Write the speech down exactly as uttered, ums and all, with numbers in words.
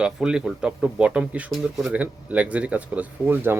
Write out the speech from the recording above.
Fully full top to bottom কি সুন্দর করে দেখেন লাক্সারি কাজ করা আছে ফুল জামা।